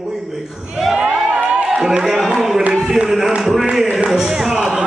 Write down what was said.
Waymaker. When they got hungry, they feeling I'm bread and the starving.